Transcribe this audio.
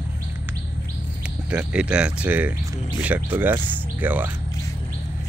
এটা হচ্ছে বিষাক্ত গাছ গেওয়া।